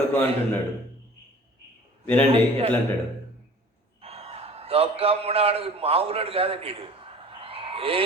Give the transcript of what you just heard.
అంటున్నాడు. వినండి ఎట్లా అంటాడు. దొంగ ముడాడు మామూలుడు కాదండి వీడు.